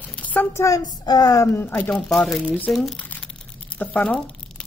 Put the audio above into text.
Sometimes I don't bother using the funnel.